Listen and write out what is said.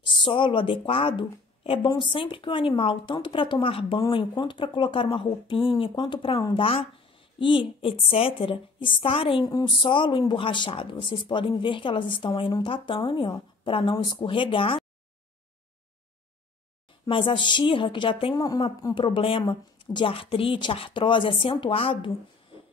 Solo adequado, é bom sempre que o animal, tanto para tomar banho, quanto para colocar uma roupinha, quanto para andar e etc., estar em um solo emborrachado. Vocês podem ver que elas estão aí num tatame, ó, para não escorregar. Mas a She-Ra, que já tem um problema de artrite, artrose acentuado,